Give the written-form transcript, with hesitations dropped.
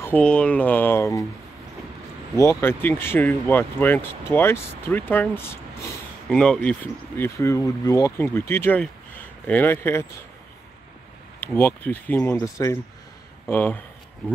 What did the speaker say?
Whole walk, I think she went twice, three times. You know, if we would be walking with TJ, and I had walked with him on the same route.